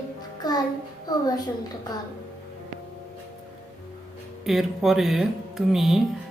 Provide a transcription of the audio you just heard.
শীতকাল ও বসন্তকাল। এরপরে তুমি।